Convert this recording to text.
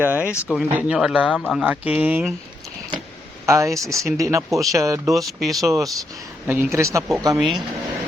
Guys, kung hindi nyo alam, ang aking ice is hindi na po siya 2 pesos. Nag-increase na po kami.